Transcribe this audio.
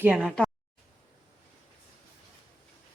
കേട്ടോ.